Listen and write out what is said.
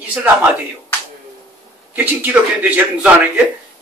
이슬람화돼요. 지금 기독교인들이 제일 무서워하는 게.